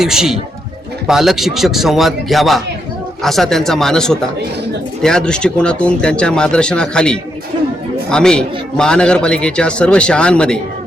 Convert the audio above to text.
दिवशी पालक शिक्षक संवाद घ्यावा असा त्यांचा मानस होता. त्या दृष्टिकोनातून त्यांच्या मार्गदर्शनाखाली आम्ही महानगरपालिकेच्या सर्व शाळांमध्ये.